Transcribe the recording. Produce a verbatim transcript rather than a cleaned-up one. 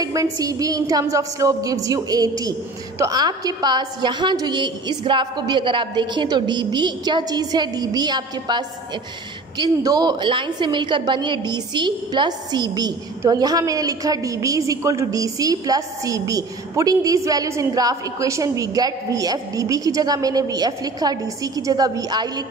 Segment C B in terms of slope gives you A T। तो आपके पास यहाँ जो ये इस ग्राफ को भी अगर आप देखें तो डी बी क्या चीज़ है? डी बी आपके पास किन दो लाइन से मिलकर बनी है? D C plus C B. तो यहाँ मैंने लिखा D B is equal to D C plus C B। Putting these values in graph equation, we get V F। D B की जगह मैंने वी एफ लिखा, डी सी की जगह वी आई लिखा।